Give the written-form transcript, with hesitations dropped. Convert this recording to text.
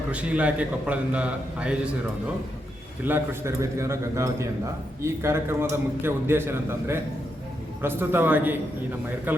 ಕೃಷಿ ಇಲಾಖೆ ಕೊಪ್ಪಳದಿಂದ ಆಯೋಜಿಸಿರೋದು ಜಿಲ್ಲಾ ಕೃಷಿ ತರಬೇತಿ ಕೇಂದ್ರ ಗಂಗಾವತಿಯಿಂದ. ಈ ಕಾರ್ಯಕ್ರಮದ ಮುಖ್ಯ ಉದ್ದೇಶ ಏನಂತಂದರೆ, ಪ್ರಸ್ತುತವಾಗಿ ಈ ನಮ್ಮ ಇರ್ಕಲ್.